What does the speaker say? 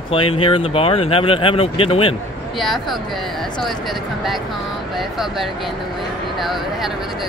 Playing here in the barn and getting a win. Yeah, I felt good. It's always good to come back home, but it felt better getting the win. You know, they had a really good